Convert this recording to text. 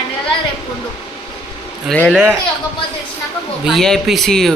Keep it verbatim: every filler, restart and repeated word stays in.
పండుగ రేపు ఉండు. లేలే. ఒక పొద్దు ఇచ్చినాక పో. విఐపిసి.